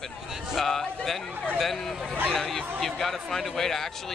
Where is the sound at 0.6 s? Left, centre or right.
Centre.